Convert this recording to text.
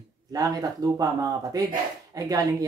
Langit at lupa, mga kapatid, ay galing.